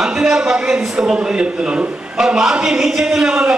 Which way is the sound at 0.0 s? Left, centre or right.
Centre.